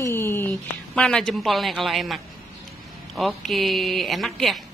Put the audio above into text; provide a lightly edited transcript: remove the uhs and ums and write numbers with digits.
Mana jempolnya kalau enak? Oke, enak ya?